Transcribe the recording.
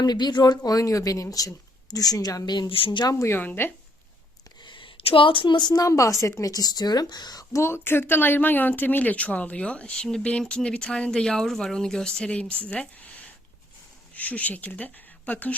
Bir rol oynuyor benim için. Benim düşüncem bu yönde. Çoğaltılmasından bahsetmek istiyorum. Bu kökten ayırma yöntemiyle çoğalıyor. Şimdi benimkinde bir tane de yavru var, onu göstereyim size. Şu şekilde. Bakın.